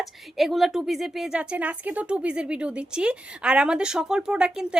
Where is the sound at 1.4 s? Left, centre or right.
Right.